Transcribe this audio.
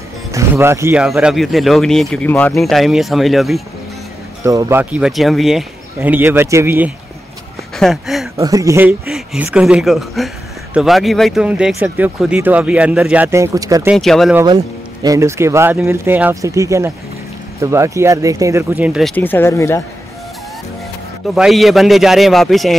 तो बाकी यहाँ पर अभी उतने लोग नहीं हैं क्योंकि मॉर्निंग टाइम ही है समझ लो अभी। तो बाकी बच्चे भी हैं एंड ये बच्चे भी हैं और ये इसको देखो। तो बाकी भाई तुम देख सकते हो खुद ही। तो अभी अंदर जाते हैं, कुछ करते हैं चावल वावल एंड उसके बाद मिलते हैं आपसे, ठीक है ना। तो बाकी यार देखते हैं इधर कुछ इंटरेस्टिंग सा अगर मिला। तो भाई ये बंदे जा रहे हैं वापस।